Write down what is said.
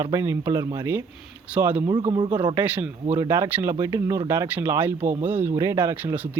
Turbine impeller மாதிரி. So அது முழுக்க முழுக்க ரொட்டேஷன், ஒரு டேரெக்ஷனில் போயிட்டு இன்னொரு டேரெக்ஷனில் ஆயில் போகும்போது அது ஒரே டேரெக்ஷனில் சுற்றி.